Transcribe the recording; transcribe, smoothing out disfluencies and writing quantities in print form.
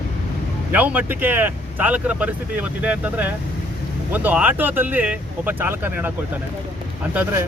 ಯಾವ ಮಟ್ಟಕ್ಕೆ ಚಾಲಕರ ಪರಿಸ್ಥಿತಿ ಇವತ್ತಿದೆ ಅಂತಂದ್ರೆ, ಒಂದು ಆಟೋದಲ್ಲಿ ಒಬ್ಬ ಚಾಲಕ ನೇಣಾಕೊಳ್ತಾನೆ ಅಂತಂದ್ರೆ.